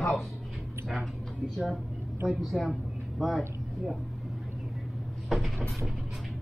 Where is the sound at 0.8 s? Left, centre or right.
Centre.